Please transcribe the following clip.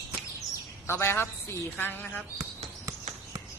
ต่อไปครับ 4 ครั้งนะครับ